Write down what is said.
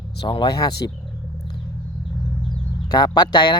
250 ครับปัจจัยนะ